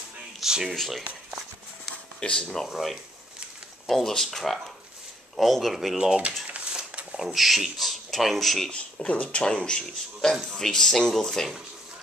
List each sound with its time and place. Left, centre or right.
0.4 s speech: centre
0.7 s speech: centre
2.1 s speech: centre
2.7 s speech: centre
5.9 s speech: centre
8.7 s speech: left; by 11.5 s centre